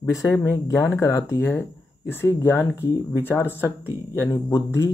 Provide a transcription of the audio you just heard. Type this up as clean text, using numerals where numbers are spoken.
विषय में ज्ञान कराती है। इसी ज्ञान की विचार शक्ति यानी बुद्धि।